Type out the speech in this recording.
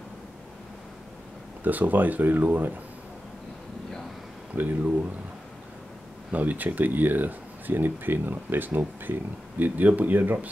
The sofa is very low, right? Yeah. Very low. Now we check the ear, see any pain or not. There's no pain. Did you put ear drops?